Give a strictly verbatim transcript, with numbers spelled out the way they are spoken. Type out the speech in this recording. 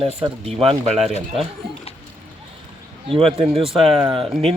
ಹೆಸರು ದಿವಾನ್ ಬಳ್ಳಾರಿ ಅಂತ. ಇವತ್ತಿನ ದಿವಸ ನಿನ್ನೆ.